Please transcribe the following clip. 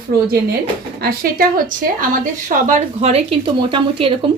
ফ্রোজেনের। আর সেটা হচ্ছে আমাদের সবার ঘরে কিন্তু মোটামুটি এরকম।